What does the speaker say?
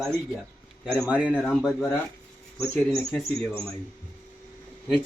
આવી ગયા ત્યારે મારી અને રામભાઈ દ્વારા વછેરીને ખેંચી લેવામાં આવી. ખેંચી.